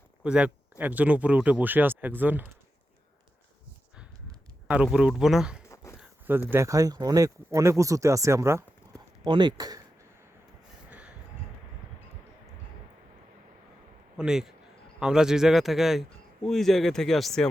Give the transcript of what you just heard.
ওই যে একজন উপরে উঠে বসে আছে, একজন। আর উপরে উঠবো না, আপনাদের দেখাই। অনেক অনেক উঁচুতে আছি আমরা, অনেক অনেক। আমরা যে জায়গা থেকে ওই জায়গা থেকে আসছি।